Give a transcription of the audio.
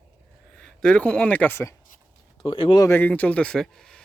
তো এরকম অনেক আছে। তো এগুলো ব্যাগিং চলতেছে।